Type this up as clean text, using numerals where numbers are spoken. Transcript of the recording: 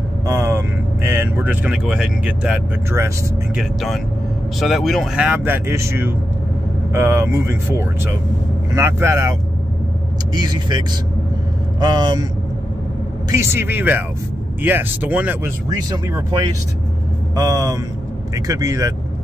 And we're just going to go ahead and get that addressed and get it done so that we don't have that issue moving forward. So knock that out. Easy fix. PCV valve. Yes, the one that was recently replaced. It could be that